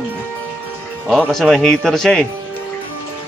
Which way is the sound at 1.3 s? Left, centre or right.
Centre.